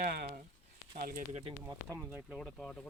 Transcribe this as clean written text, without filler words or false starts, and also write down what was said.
నాలుగైదు కటింగ్ మొత్తం ఇట్లా కూడా తోట.